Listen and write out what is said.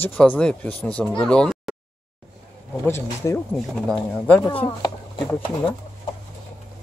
Fazla yapıyorsunuz ama böyle olmaz. Babacım bizde yok muydu bundan ya? Ver bakayım. Bir bakayım ben.